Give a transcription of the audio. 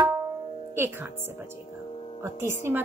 एक हाथ से बजेगा। और तीसरी मात्रा।